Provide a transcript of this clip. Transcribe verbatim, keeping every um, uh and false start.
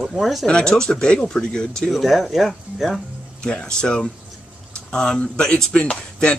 What more is there? right? And I toast a bagel pretty good too. Yeah, yeah, yeah. Yeah. So, um, but it's been fantastic.